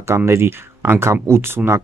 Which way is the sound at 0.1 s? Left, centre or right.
Right.